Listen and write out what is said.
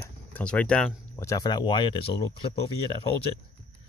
Comes right down. Watch out for that wire. There's a little clip over here that holds it.